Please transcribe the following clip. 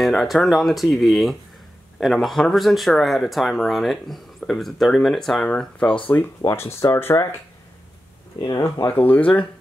And I turned on the TV, and I'm 100% sure I had a timer on it. It was a 30-minute timer. Fell asleep watching Star Trek, you know, like a loser.